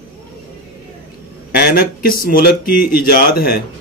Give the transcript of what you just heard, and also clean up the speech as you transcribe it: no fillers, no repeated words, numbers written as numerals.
ऐनक किस मुल्क की इजाद है?